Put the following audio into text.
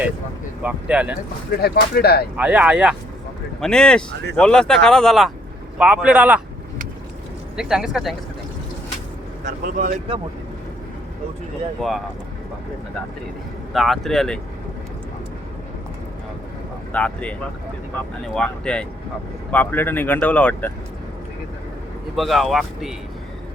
वाकटे आले ना? पापलेट आहे, पापलेट आहे. आया आया मनीष, बोललास तर खरा झाला, पापलेट आला. एक चांगस का, चांगस का, चांगस. करपल पण आले का मोठी? वा. पापलेट ना दात्री रे. दात्री आले, दात्री आहे आणि वाकटे आहे. पापलेट आणि गंडवला वाटतं. हे बघा वाकटी.